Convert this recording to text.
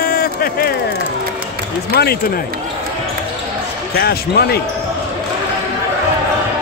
He's money tonight. Cash money.